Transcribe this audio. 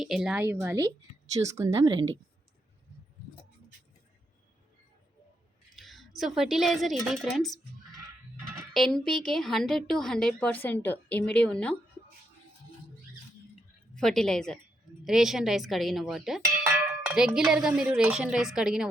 ఎలా ఇవ్వాలి చూసుకుందాం రండి. సో ఫర్టిలైజర్ ఇది friends, NPK 100 to 100% ఇమిడి ఉన్న fertiliser. Ration rice కడిగిన వాటర్. రెగ్యులర్గా మీరు రేషన్ రైస్ కడిగిన